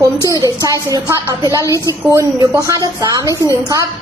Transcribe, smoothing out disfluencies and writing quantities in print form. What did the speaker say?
ผมชื่อเด็กชายศิลพัฒน์อภิรัตน์ฤทธิกุล อยู่ป .5/3 เลขที่1ครับ